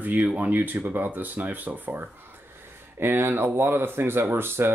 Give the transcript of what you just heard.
Review on YouTube about this knife so far. And a lot of the things that were said